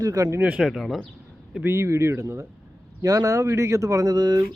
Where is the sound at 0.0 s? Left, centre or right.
Right.